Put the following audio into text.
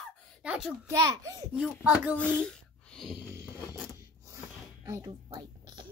That you get, you ugly. I don't like.